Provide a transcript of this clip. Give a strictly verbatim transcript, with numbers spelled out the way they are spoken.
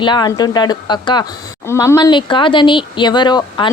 ఇలా అంటుంటాడు, అక్క, మమ్మల్ని కాదని ఎవరో.